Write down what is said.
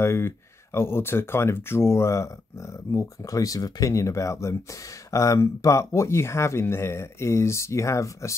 Or to kind of draw a more conclusive opinion about them. But what you have in there is you have a